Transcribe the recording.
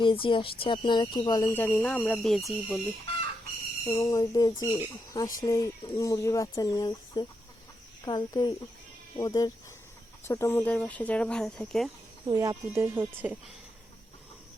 বেজি আসছে, আপনারা কি বলেন জানি না, আমরা বেজি বলি। এবং ওই বেজি আসলেই মুরগির বাচ্চা নিয়ে আসছে। কালকেই ওদের ছোটো মুদের বাসায় যারা ভাড়া থাকে ওই আপুদের হচ্ছে।